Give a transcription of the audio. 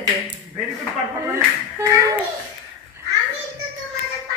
Very good performance. আমি তো তোমাদের।